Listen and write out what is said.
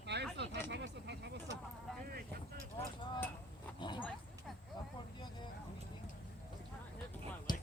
다 했어, 다 잡았어, 다 잡았어.